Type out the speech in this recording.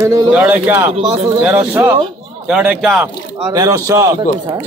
13 টাকা, 1300, 13 টাকা, 1300।